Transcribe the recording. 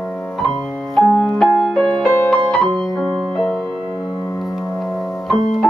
(no speech)